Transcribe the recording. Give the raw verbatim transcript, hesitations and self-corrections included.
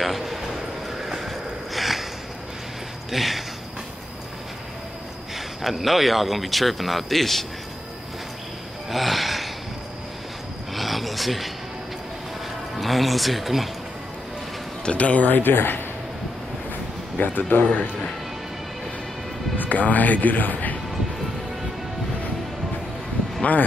Y'all. Damn. I know y'all gonna be tripping out this shit. Ah, I'm almost here. I'm almost here. Come on. The door right there. Got the door right there. Let's go ahead and get over. Man.